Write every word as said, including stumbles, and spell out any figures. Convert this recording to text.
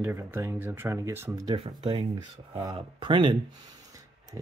Different things and trying to get some different things uh, printed.